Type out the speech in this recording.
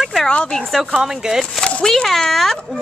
Like they're all being so calm and good. We have